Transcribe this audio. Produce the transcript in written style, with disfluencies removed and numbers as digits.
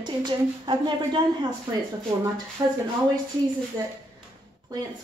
Attention. I've never done houseplants before. My husband always teases that plants